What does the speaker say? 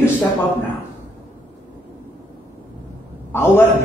To step up now. I'll let